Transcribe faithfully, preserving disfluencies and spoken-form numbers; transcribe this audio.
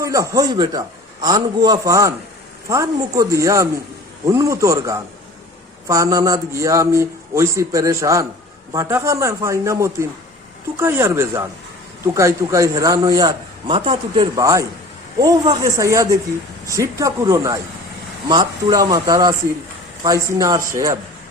কইলা, হই বেটা, আন গুয়া ফান, ফান মুখো দিয়া আমি হুনমু তোর গান। ফান আনাত গিয়া আমি ওইসি পেরেশান, বাটাখান আর ফাইনা মতিন তুকাই আর বেজান। তুকাই তুকাই হেরান হইয়ার মাথা তুটের বাই, ও ফাঁকে চাইয়া দেখি শিব ঠাকুরও নাই। মাত তুড়া মাতার আছিল, পাইছি না আর সেব।